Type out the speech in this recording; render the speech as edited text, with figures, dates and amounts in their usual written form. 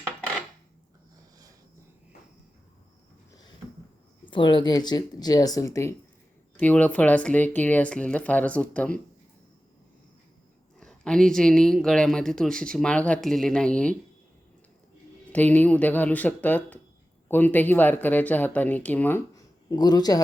फळं घ्यायचे जे असेल ते, पिवळं फळ असले, केळी असलेलं फारच उत्तम. आणि ज्यांनी गळ्यामध्ये तुळशीची माळ घातलेली नाही आहे त्यांनी उद्या घालू शकतात, कोणत्याही वारकऱ्याच्या हाताने किंवा गुरुच्या.